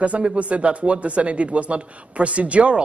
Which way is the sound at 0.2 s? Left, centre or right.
Right.